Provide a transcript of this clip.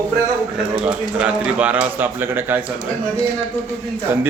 हे बघा, रात्री 12 वाजता आपल्याकडे काय चालू आहे? मध्ये येणार तो टोपींचा. कंदील.